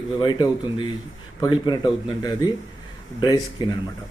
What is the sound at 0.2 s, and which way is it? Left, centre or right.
Speech, centre.